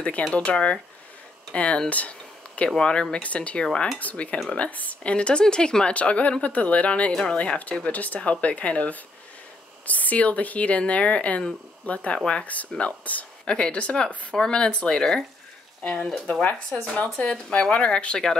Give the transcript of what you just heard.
The candle jar and get water mixed into your wax would be kind of a mess. And it doesn't take much. I'll go ahead and put the lid on it. You don't really have to, but just to help it kind of seal the heat in there and let that wax melt. Okay, just about 4 minutes later, and the wax has melted. My water actually got